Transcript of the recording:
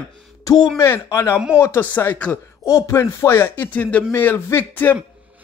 Two men on a motorcycle opened fire, hitting the male victim.